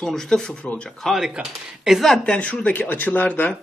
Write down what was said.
Sonuçta 0 olacak. Harika. Zaten şuradaki açılar da